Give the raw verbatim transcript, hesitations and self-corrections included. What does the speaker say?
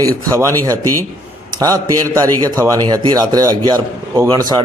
થવાની હતી. હા, તેર તારીખે થવાની હતી, રાત્રે અગિયાર ઓગણસાઠ.